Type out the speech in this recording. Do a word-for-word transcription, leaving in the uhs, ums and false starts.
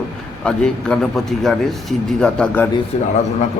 আজ গণপতি গণেশ, সিদ্ধিদাতা গণেশের আরাধনা।